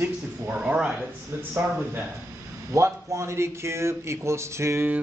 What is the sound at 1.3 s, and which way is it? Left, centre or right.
Speech, right.